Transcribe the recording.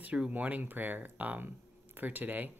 Through morning prayer for today.